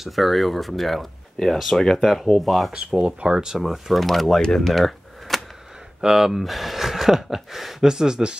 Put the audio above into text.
The ferry over from the island. Yeah, so I got that whole box full of parts. I'm gonna throw my light in there. This is the